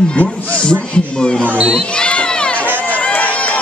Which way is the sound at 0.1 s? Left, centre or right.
Left.